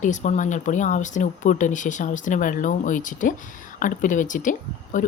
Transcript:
teaspoon മഞ്ഞൾപ്പൊടിയും ആവശ്യത്തിന് ഉപ്പ് ഇട്ടതിന് ശേഷം ആവശ്യത്തിന് വെള്ളവും ഒഴിച്ചിട്ട് അടുപ്പിൽ വെച്ചിട്ട് ഒരു